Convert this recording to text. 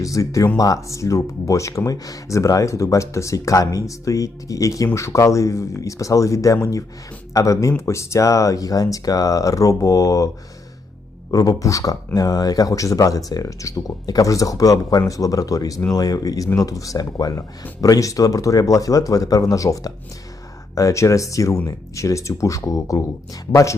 З трьома слюрп-бочками забираю. Тут, як бачите, цей камінь стоїть, який ми шукали і спасали від демонів. А над ним ось ця гігантська робопушка, яка хоче забрати цю штуку, яка вже захопила буквально всю лабораторію і змінила тут все буквально. Бо раніше ця лабораторія була фіолетова, тепер вона жовта. Через ці руни, через цю пушку круглу. Бачу.